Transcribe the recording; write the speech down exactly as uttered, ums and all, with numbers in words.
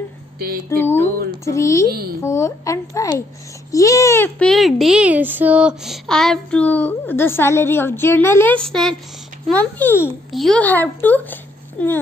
Take the two, toll from three, me. four, and five. Yeah, per day. So I have to the salary of journalist, and mommy, you have to.